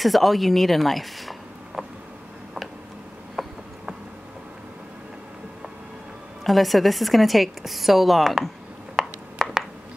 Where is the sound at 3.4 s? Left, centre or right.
Centre.